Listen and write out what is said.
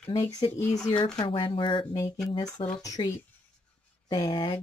Makes it easier for when we're making this little treat bag.